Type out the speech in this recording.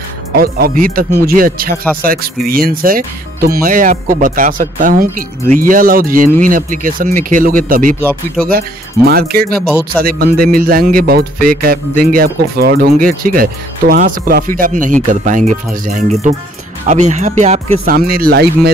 और अभी तक मुझे अच्छा खासा एक्सपीरियंस है, तो मैं आपको बता सकता हूं कि रियल और जेन्युइन एप्लीकेशन में खेलोगे तभी प्रॉफिट होगा। मार्केट में बहुत सारे बंदे मिल जाएंगे, बहुत फेक ऐप देंगे आपको, फ्रॉड होंगे, ठीक है, तो वहाँ से प्रॉफिट आप नहीं कर पाएंगे, फंस जाएंगे। तो अब यहाँ पे आपके सामने लाइव मैं